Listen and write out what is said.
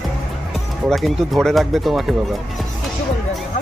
ওরা কিন্তু ধরে রাখবে তোমাকে বাবা। কিছু বলবে না।